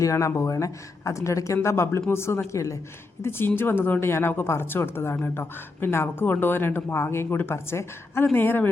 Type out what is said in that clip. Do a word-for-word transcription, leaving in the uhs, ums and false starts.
കാണാൻ പോവുകയാണ്. അതിന്റെ ഇടയ്ക്ക് എന്താ ബബ്ലി മൂസ് എന്നൊക്കെയല്ലേ. ഇത് ചിഞ്ചു വന്നതുകൊണ്ട് ഞാൻ അവൾക്ക് പറിച്ചു കൊടുത്തതാണ് കേട്ടോ. പിന്നെ അവൾക്ക് കൊണ്ടുപോകാൻ രണ്ട് മാങ്ങയും കൂടി പറിച്ചേ. അത് നേരെ.